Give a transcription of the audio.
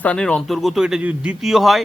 স্থানের অন্তর্গত, এটা যদি দ্বিতীয় হয়।